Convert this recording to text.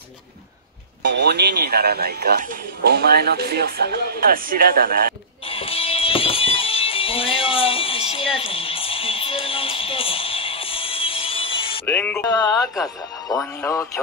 鬼にならないか。お前の強さ柱だな。俺は柱じゃない、普通の人だ。煉獄は赤座鬼の。